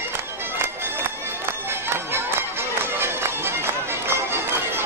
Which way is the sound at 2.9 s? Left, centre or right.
Right.